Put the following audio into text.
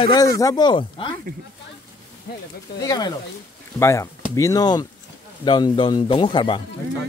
Entonces, sapo. ¿Ah? Dígamelo. Vaya, vino don Oscar, va.